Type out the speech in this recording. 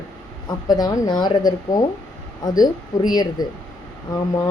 அப்போ தான் நாரதருக்கும் அது புரியறது. ஆமாம்.